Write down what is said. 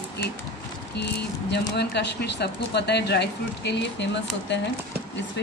कि जम्मू एंड कश्मीर सबको पता है ड्राई फ्रूट के लिए फेमस होता है।